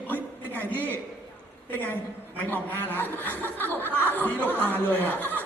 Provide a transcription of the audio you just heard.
เฮ้ยเป็นไงพี่ เป็นไง ไม่มองหน้าละ หลบตา พี่หลบตาเลยอ่ะ